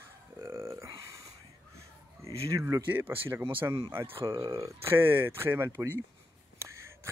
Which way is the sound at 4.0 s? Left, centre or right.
Right.